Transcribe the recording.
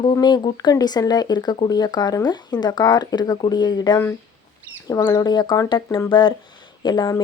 ரொம்பவுமே குட் கண்டிஷனில் இருக்கக்கூடிய காருங்க. இந்த கார் இருக்கக்கூடிய இடம், இவங்களுடைய கான்டாக்ட் நம்பர் எல்லாமே.